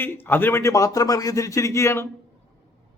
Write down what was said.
അതിനുവേണ്ടി മാത്രം ഇറങ്ങി തിരിച്ചിരിക്കുകയാണ്.